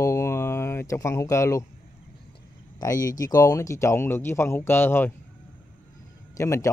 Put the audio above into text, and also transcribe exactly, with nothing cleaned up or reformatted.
Trong phân hữu cơ luôn. Tại vì chi cô nó chỉ trộn được với phân hữu cơ thôi, chứ mình trộn.